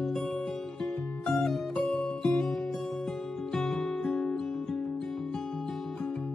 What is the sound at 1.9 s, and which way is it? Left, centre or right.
Music, centre.